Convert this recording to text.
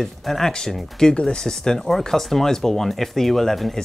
An action, Google Assistant, or a customizable one if the U11 is